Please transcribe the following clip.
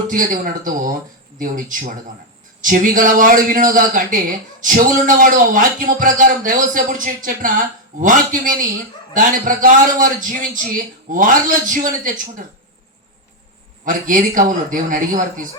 పూర్తిగా దేవుని అడుగుతావో దేవుడు ఇచ్చేవాడుగా ఉన్నాడు. చెవి గలవాడు వినుగాక అంటే చెవులున్నవాడు ఆ వాక్యము ప్రకారం దైవసేవకుడు చెప్పిన వాక్యమేని దాని ప్రకారం వారు జీవించి వారిలో జీవాన్ని తెచ్చుకుంటారు. వారికి ఏది కావాలో దేవుని అడిగి వారు తీసుకుంటారు.